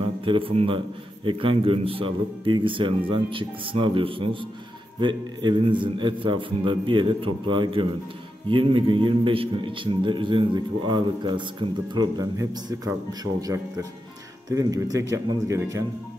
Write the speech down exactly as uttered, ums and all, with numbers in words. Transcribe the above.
Telefonla ekran görüntüsü alıp bilgisayarınızdan çıktısını alıyorsunuz ve evinizin etrafında bir yere toprağa gömün. yirmi gün yirmi beş gün içinde üzerinizdeki bu ağırlıklar, sıkıntı, problem hepsi kalkmış olacaktır. Dediğim gibi tek yapmanız gereken